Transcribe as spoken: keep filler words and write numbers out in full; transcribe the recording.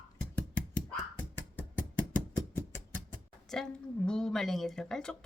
짠! 무말랭이에 들어갈 쪽파.